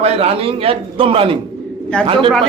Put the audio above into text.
ভাই রানিং, একদম রানিং। একদম।